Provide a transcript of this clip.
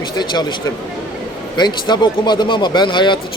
İşte çalıştım. Ben kitap okumadım ama ben hayatı